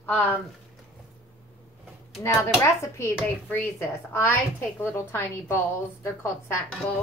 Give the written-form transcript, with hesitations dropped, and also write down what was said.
Now the recipe, they freeze this. I take little tiny bowls. They're called satin bowls.